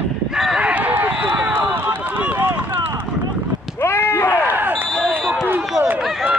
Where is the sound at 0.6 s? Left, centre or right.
Right.